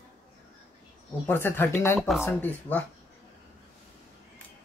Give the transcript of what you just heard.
ऊपर से 39% वाह।